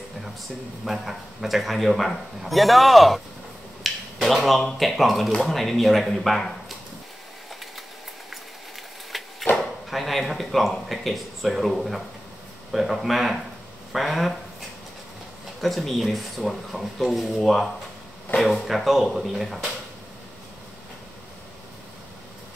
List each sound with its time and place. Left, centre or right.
0.8 s a man's voice: centre
3.8 s finger snapping: centre
4.7 s a man's voice: centre
9.1 s a sound: centre
9.8 s a man's voice: centre
15.6 s a man's voice: centre